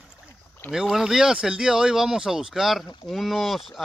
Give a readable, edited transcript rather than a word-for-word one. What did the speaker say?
Amigos, buenos días. El día de hoy vamos a buscar unos